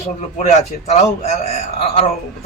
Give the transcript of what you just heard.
পড়ে আছে, তারাও আরও।